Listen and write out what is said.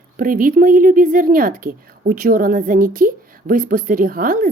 Привіт, мої любі зернятки! Учора на занятті ви спостерігали